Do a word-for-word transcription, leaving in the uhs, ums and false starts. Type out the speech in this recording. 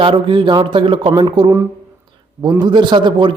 আরও কিছু জানার থাকলে কমেন্ট করুন, বন্ধুদের সাথে।